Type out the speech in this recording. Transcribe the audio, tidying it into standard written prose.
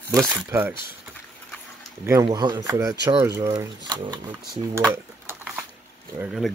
Blister packs. Again, we're hunting for that Charizard, so let's see what we're gonna